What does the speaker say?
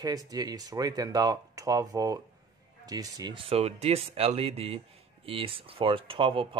Case there is written down 12 volt DC. So this LED is for 12 volt.